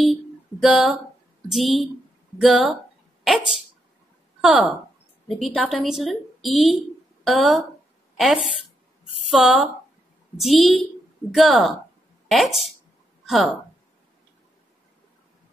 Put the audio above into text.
G, G, G, H, H. Repeat after me, children. E, A, F, F, G, G, H, H.